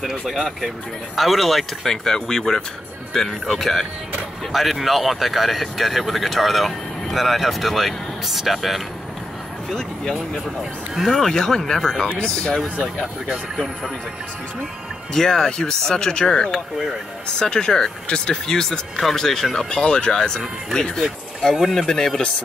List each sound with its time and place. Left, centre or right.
1.1 s speech: centre
1.9 s speech: centre
4.5 s speech: centre
11.0 s speech: centre; by 12.6 s left
15.1 s speech: centre
19.7 s speech: left